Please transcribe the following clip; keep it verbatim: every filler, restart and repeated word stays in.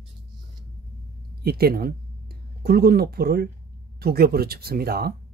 이때는 굵은 노포를 두 겹으로 접습니다.